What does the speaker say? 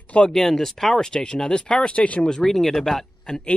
Plugged in this power station. Now this power station was reading at about an